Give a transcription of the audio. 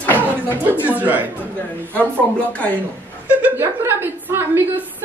Which is right? I'm from Block I, you know. You could have been taught me go.